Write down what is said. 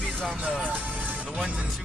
On the ones and twos.